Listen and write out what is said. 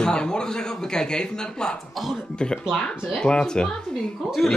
Gaan we morgen zeggen, we kijken even naar de platen. Oh, de platen? Platen. Een platenwinkel? Tuurlijk.